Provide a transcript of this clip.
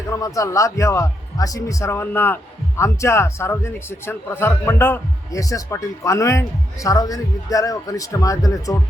कार्यक्रमाचा लाभ घ्यावा अशी मी सर्वांना आमच्या सार्वजनिक शिक्षण Prasarak Mandal, SS Patil convent, सार्वजनिक विद्यालय व कनिष्ठ महाविद्यालय चोट.